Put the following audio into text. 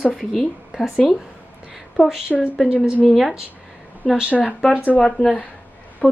Sofii, Cassie. Pościel będziemy zmieniać. Nasze bardzo ładne.